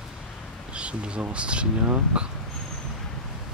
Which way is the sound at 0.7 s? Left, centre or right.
Right.